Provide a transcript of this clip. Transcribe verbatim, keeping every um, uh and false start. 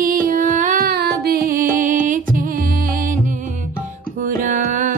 बेचैन हो।